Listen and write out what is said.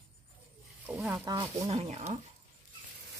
Củ nào to, củ nào nhỏ.